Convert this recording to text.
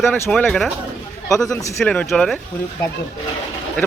অনেক সময় লাগে না? কতজন ছিলেন ওই ট্রলারে? এটা।